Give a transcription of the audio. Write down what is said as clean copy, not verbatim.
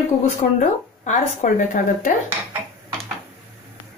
ಕೂಗಿಸ್ಕೊಂಡು ಆರಿಸ್ಕೊಳ್ಬೇಕಾಗತ್ತೆ.